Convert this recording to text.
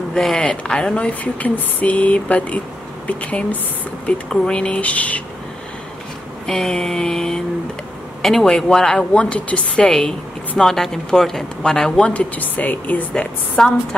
That I don't know if you can see, but it became a bit greenish. And anyway, what I wanted to say, it's not that important. What I wanted to say is that sometimes